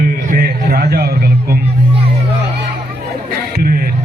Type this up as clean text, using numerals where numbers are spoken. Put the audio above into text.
வே. ராஜா அவர்களுக்கும் திரு.